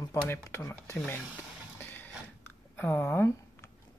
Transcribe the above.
Un po' Neptuno, altrimenti.